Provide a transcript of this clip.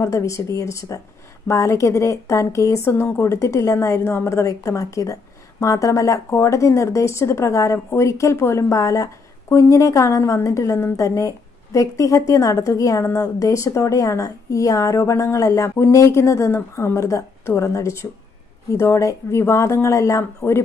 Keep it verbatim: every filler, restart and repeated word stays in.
അമൃത വിശദീകരിച്ചത്. ബാലയ്ക്കെതിരെ താൻ കേസൊന്നും കൊടുത്തിട്ടില്ലെന്നായിരുന്നു അമൃത വ്യക്തമാക്കിയത്. മാത്രമല്ല, കോടതി നിർദ്ദേശിച്ചത് പ്രകാരം ഒരിക്കൽ പോലും ബാല കുഞ്ഞിനെ കാണാൻ വന്നിട്ടില്ലെന്നും തന്നെ വ്യക്തിഹത്യ നടത്തുകയാണെന്ന ഉദ്ദേശത്തോടെയാണ് ഈ ആരോപണങ്ങളെല്ലാം ഉന്നയിക്കുന്നതെന്നും അമൃത തുറന്നടിച്ചു. ഇതോടെ വിവാദങ്ങളെല്ലാം ഒരു